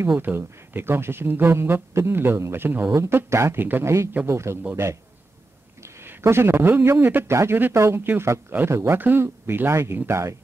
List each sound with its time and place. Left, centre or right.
0.1 s speech: right
2.9 s speech: right
5.8 s a man's voice: right
7.2 s speech: right
8.0 s speech: right
8.6 s speech: right
8.9 s speech: right